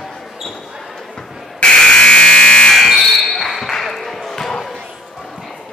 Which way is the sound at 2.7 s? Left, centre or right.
Centre.